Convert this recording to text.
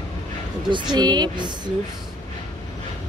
এটা হচ্ছে sleeves. Sleeves.